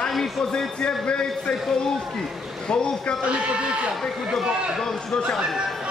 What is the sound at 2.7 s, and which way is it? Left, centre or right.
Speech, left.